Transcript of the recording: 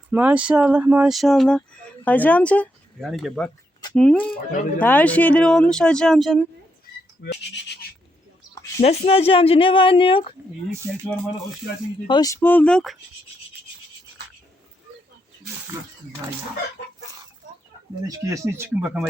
Maşallah maşallah. Hacı amca. Yani ki bak. Hı? Her şeyleri olmuş hacı amcanın. Nasılsın hacı amca? Ne var ne yok? İyilik seni sormalı. Hoş geldin. Hoş bulduk. Ben hiç giyesini çıkın bakalım.